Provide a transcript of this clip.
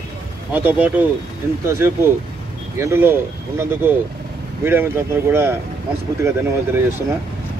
మాతో పాటు ఇంతసేపు ఎండలో ఉన్నందుకు మీడియా మిత్రులందరూ కూడా మనస్ఫూర్తిగా ధన్యవాదాలు తెలియజేస్తున్నా.